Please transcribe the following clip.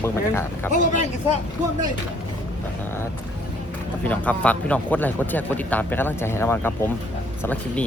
เบิ่งบรรยากาศนะครับ เพราะว่าแม่งกระซะพ่วงได้ พี่น้องครับฝากพี่น้องกดไลค์กดแชร์กดติดตามเป็นกำลังใจให้เราครับผมสำหรับคลิปนี้